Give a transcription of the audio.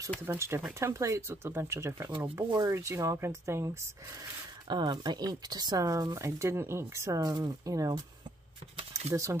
With a bunch of different templates, with a bunch of different little boards, you know, all kinds of things. I inked some, I didn't ink some, you know. This one.